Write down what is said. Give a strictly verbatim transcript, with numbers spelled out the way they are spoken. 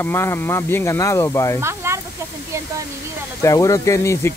Más, más bien ganado, bye. Más largo que sentí en toda mi vida. Seguro que ni siquiera.